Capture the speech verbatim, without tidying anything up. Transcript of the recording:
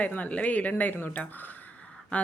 നല്ല വെയിലുണ്ടായിരുന്നു കേട്ടോ.